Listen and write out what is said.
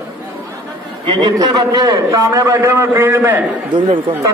ये जितने बच्चे सामने बैठे हुए फील्ड में। 2 मिनट रुको।